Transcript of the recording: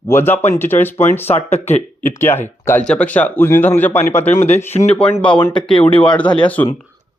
वजा 45.60% इतके आहे. कालच्यापेक्षा उजनी धरणाच्या पाणी पातळीमध्ये 0.52% एवढी वाढ झाली असून.